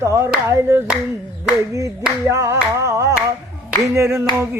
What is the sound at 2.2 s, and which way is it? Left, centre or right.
Singing, right.